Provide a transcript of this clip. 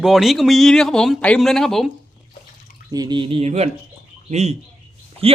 บ่อนี้ก็มีเนี่ยครับผมเต็มเลยนะครับผม นี่นี่นี่เพื่อน นี่